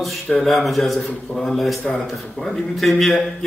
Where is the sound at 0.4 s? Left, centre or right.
Centre.